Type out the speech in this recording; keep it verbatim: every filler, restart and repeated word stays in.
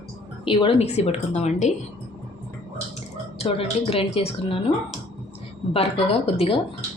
ఇవి కూడా మిక్సీ పట్టుకుందామండి. చూడండి, గ్రైండ్ చేసుకున్నాను బరకగా కొద్దిగా.